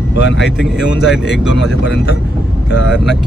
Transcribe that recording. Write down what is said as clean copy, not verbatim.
पण I think येऊन जाईल 1-2 वाजेपर्यंत. तर नक्की.